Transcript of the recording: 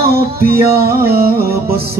पिया बस।